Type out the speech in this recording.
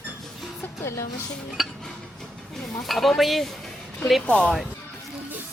Suka lah macam ni. Apa orang panggil? Clay pot.